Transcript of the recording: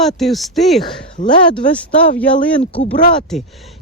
Ти встиг, ледве став ялинку брати.